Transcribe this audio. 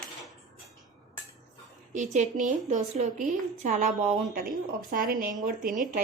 ఈ చట్నీ దోశలోకి చాలా బాగుంటుంది. ఒకసారి నేను కూడా తిని ట్రై.